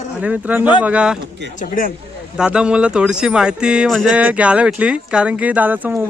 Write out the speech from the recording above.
आणि मित्रांनो बघा, दादा मुलं थोडीशी माहिती म्हणजे घ्यायला भेटली, कारण की दादाचा मोबाईल.